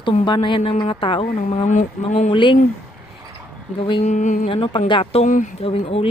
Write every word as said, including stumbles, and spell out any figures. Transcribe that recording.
Tumba na yan ng mga tao, ng mga mangunguling. Gawing ano, panggatong, gawing ulam.